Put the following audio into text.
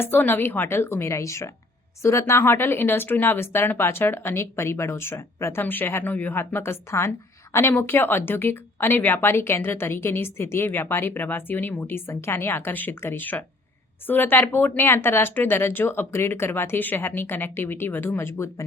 200 નવી હોટલ ઉમેરાઈ છે. સુરતના હોટલ ઇન્ડસ્ટ્રીના વિસ્તરણ પાછળ અનેક પરિબળો છે. પ્રથમ, શહેરનું વ્યૂહાત્મક સ્થાન અને મુખ્ય ઔદ્યોગિક અને વ્યાપારી કેન્દ્ર તરીકેની સ્થિતિએ વ્યાપારી પ્રવાસીઓની મોટી સંખ્યાને આકર્ષિત કરી છે. સુરત એરપોર્ટને આંતરરાષ્ટ્રીય દરજ્જો અપગ્રેડ કરવાથી શહેરની કનેક્ટિવિટી વધુ મજબૂત બની.